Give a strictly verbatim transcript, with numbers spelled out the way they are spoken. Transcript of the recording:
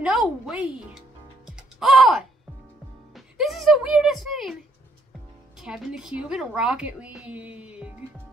No way. Oh! This is the weirdest thing. Kevin the Cube in Rocket League.